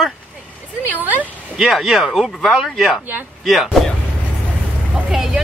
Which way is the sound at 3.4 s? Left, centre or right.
Centre.